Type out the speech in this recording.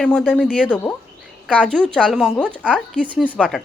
এর মধ্যে আমি দিয়ে দেবো কাজু, চালমগজ আর কিশমিশ বাটাটা।